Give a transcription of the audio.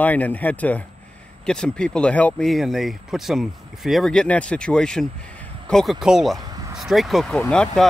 And had to get some people to help me, and they put some, if you ever get in that situation, Coca-Cola, straight Coca-Cola, not